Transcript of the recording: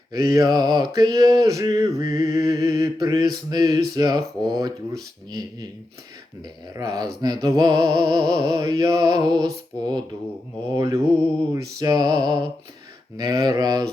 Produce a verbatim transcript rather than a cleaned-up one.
Як є живий, приснися хоть у сні. Не раз, не два я Господу молюся, не раз.